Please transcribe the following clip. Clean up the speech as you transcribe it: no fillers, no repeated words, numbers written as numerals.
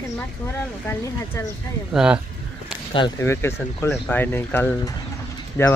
હા, કાલથી વેકેશન ખોલે. ભાઈને કાલ જવા.